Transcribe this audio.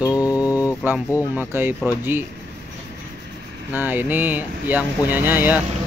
Untuk lampu memakai Proji. Nah, ini yang punyanya ya.